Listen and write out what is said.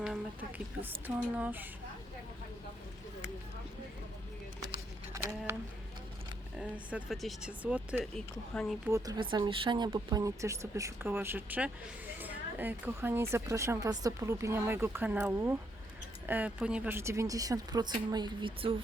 Mamy taki biustonosz. Za 20 zł i kochani, było trochę zamieszania, bo pani też sobie szukała rzeczy. Kochani, zapraszam Was do polubienia mojego kanału, ponieważ 90% moich widzów